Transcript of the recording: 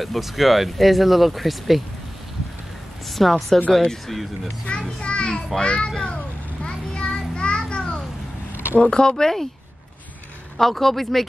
It looks good. It is a little crispy. It smells so good. I'm not used to using this new fire thing. What, Colby? Oh, Colby's making.